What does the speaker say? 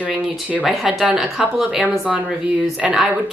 Doing YouTube, I had done a couple of Amazon reviews and I would